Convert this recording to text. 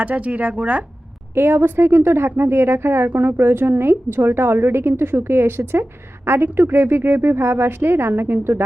ভাজা জিরা গুঁড়া। এই অবস্থায় কিন্তু ঢাকনা দিয়ে রাখার আর কোনো প্রয়োজন নেই, ঝোলটা অলরেডি কিন্তু শুকিয়ে এসেছে। আর একটু গ্রেভি গ্রেভি ভাব আসলেই রান্না কিন্তু।